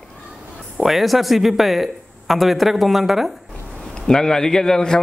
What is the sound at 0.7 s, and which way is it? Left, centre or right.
Speech, centre.